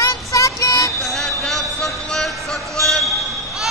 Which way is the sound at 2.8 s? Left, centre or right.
Centre.